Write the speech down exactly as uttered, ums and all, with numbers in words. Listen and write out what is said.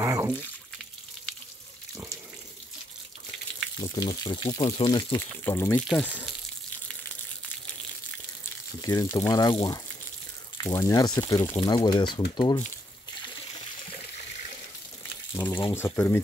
Lo que nos preocupan son estos palomitas que quieren tomar agua o bañarse, pero con agua de Asuntol. No lo vamos a permitir.